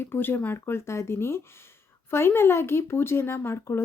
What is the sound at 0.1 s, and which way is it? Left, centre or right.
Speech, left.